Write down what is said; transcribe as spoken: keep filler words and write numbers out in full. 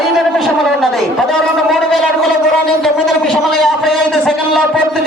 ఐదు నిమిషములు ఉన్నది. పదో రౌండ్ మూడు వేల అడుగుల దూరాన్ని తొమ్మిది నిమిషముల యాభై ఐదు సెకండ్ల పూర్తి.